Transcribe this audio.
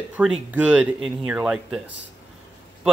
Pretty good in here like this.